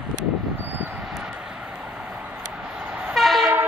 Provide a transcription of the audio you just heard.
(no speech)